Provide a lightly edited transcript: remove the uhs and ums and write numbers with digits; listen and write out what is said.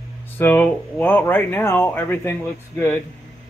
So, well, right now everything looks good.